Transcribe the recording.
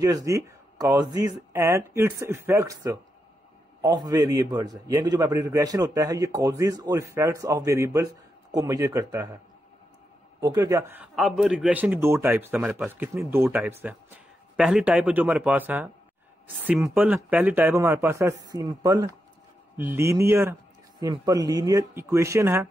The causes and its effects of variables, यानी कि जो हमारे रिग्रेशन होता है ये कॉजेज और effects of variables को मेजर करता है। ओके, क्या अब रिग्रेशन की दो टाइप्स है हमारे पास, कितनी? दो टाइप्स है। पहली टाइप जो हमारे पास है सिंपल, पहली टाइप हमारे पास है simple linear equation है।